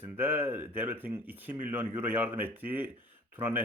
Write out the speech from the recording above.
Devletin 2 milyon euro yardım ettiği Tuna.